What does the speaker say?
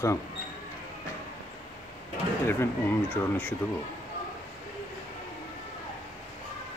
Baxın, evin ümumi görünüşüdür bu.